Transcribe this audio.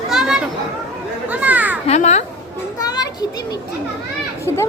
হ্যাঁ মা, কিন্তু আমার খিদে মিটছে না। খিদে।